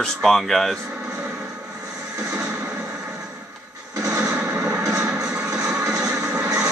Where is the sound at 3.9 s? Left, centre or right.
Right.